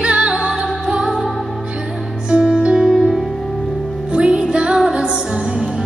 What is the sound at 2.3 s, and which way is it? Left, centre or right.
Music, right.